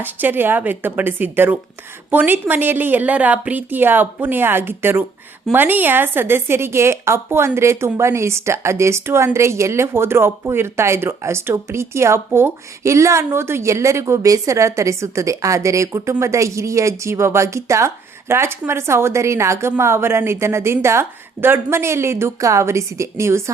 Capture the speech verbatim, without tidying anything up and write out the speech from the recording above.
ಆಶ್ಚರ್ಯ ವ್ಯಕ್ತಪಡಿಸಿದ್ದರು. ಪುನೀತ್ ಮನೆಯಲ್ಲಿ ಎಲ್ಲರ ಪ್ರೀತಿಯ ಅಪ್ಪುನೇ ಆಗಿದ್ದರು. ಮನೆಯ ಸದಸ್ಯರಿಗೆ ಅಪ್ಪು ಅಂದರೆ ತುಂಬಾನೇ ಇಷ್ಟ. ಅದೆಷ್ಟು ಅಂದರೆ ಎಲ್ಲೇ ಹೋದರೂ ಅಪ್ಪು ಇರ್ತಾ ಇದ್ರು. ಅಷ್ಟು ಪ್ರೀತಿಯ ಅಪ್ಪು ಇಲ್ಲ ಅನ್ನೋದು ಎಲ್ಲರಿಗೂ ಬೇಸರ ತರಿಸುತ್ತದೆ. ಆದರೆ ಕುಟುಂಬದ ಹಿರಿಯ ಜೀವವಾಗಿದ್ದ ರಾಜ್ಕುಮಾರ್ ಸಹೋದರಿ ನಾಗಮ್ಮ ಅವರ ನಿಧನದಿಂದ ದೊಡ್ಡ ಮನೆಯಲ್ಲಿ ದುಃಖ ಆವರಿಸಿದೆ. ನೀವು ಸಹ.